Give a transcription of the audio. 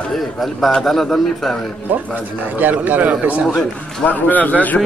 ولی بعدا آدم می‌فهمه. خب اگر قرار.